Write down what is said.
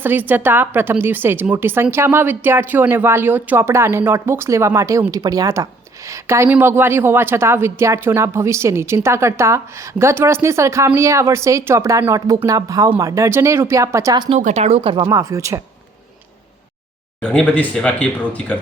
જતા પ્રથમ દિવસે જ મોટી સંખ્યામાં વિદ્યાર્થીઓ અને વાલીઓ ચોપડા અને નોટબુક્સ લેવા માટે ઉમટી પડ્યા હતા. કાયમી મોંઘવારી હોવા છતાં વિદ્યાર્થીઓના ભવિષ્યની ચિંતા કરતા ગત વર્ષની સરખામણીએ આ વર્ષે ચોપડા, નોટબુકના ભાવમાં ડર્જને રૂપિયા 50નો ઘટાડો કરવામાં આવ્યો છે. ઘણી બધી સેવાકીય પ્રવૃત્તિ.